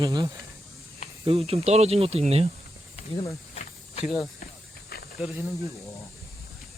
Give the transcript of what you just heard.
그러면은 여기 좀 떨어진 것도 있네요. 이거는 지가 떨어지는 기고.